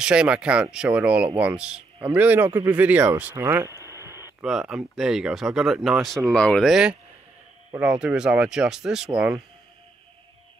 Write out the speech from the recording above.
Shame I can't show it all at once. I'm really not good with videos, all right? But there you go. So I've got it nice and low there. What I'll do is I'll adjust this one.